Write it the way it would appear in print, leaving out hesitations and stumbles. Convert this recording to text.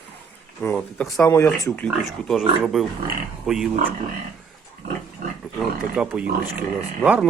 От. І так само я в цю кліточку теж зробив поїлочку. От така поїлочка у нас. Гарно.